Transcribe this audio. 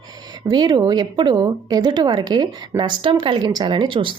వీరు ఎప్పుడూ ఎదుటి వారికి నష్టం కలిగించాలని చూస్తారు.